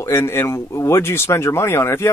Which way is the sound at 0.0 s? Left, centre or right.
Left.